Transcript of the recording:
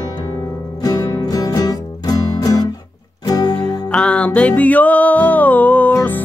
And baby yours.